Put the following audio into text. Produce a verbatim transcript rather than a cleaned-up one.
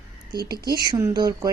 এটিকে সুন্দর করে।